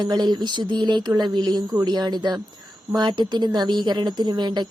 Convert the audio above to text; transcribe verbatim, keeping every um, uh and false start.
ങ്ങളിൽ വിശുദ്ധിയിലേക്കുള്ള വിളിയും കൂടിയാണിത്. മാറ്റത്തിനും നവീകരണത്തിനും വേണ്ട.